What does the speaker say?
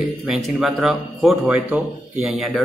વહેંચણીપાત્ર ખોટ હોય તો એ અહીંયા.